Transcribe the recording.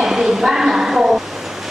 ผ่นดินบ้านหนองโพ